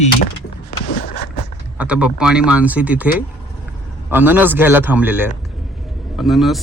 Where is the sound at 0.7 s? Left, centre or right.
Left.